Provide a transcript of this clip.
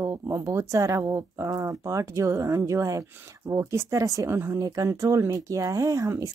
बहुत सारा वो पार्ट जो है वो किस तरह से उन्होंने कंट्रोल में किया है, हम इस।